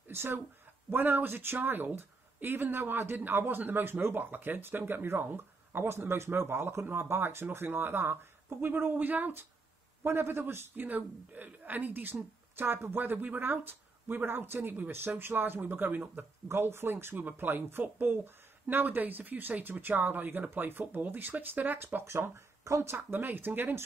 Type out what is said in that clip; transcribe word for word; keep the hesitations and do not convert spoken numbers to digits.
So when I was a child, even though I didn't, I wasn't the most mobile of kids, don't get me wrong. I wasn't the most mobile, I couldn't ride bikes or nothing like that. But we were always out. Whenever there was, you know, any decent type of weather, we were out. We were out in it, we were socialising, we were going up the golf links, we were playing football. Nowadays, if you say to a child, are you gonna play football? They switch their Xbox on, contact the mate and get him